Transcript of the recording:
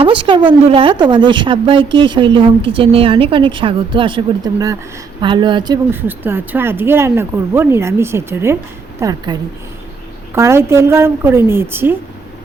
নমস্কার বন্ধুরা, তোমাদের সবাইকে শৈলী হোম কিচেনে অনেক অনেক স্বাগত। আশা করি তোমরা ভালো আছো এবং সুস্থ আছো। আজকে রান্না করব নিরামিষ এঁচোড়ের তরকারি। কড়াই তেল গরম করে নিয়েছি।